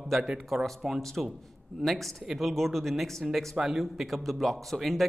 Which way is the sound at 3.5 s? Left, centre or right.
Centre.